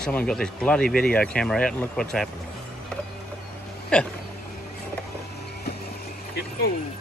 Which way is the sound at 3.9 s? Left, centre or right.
Centre.